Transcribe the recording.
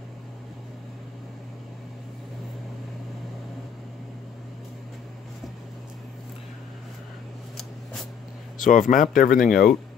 So I've mapped everything out.